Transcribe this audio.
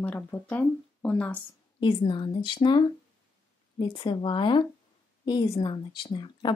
Мы работаем. У нас изнаночная, лицевая и изнаночная.